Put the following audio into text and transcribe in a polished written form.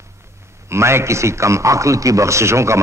मैं किसी कम अक्ल की बख्शिशों का।